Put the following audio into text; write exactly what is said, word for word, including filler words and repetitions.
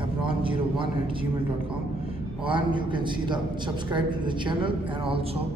Abron zero one at gmail dot com. And you can see the subscribe to the channel and also.